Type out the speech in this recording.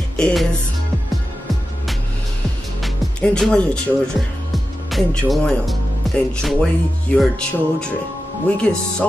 Is enjoy your children. Enjoy them. Enjoy your children. We get so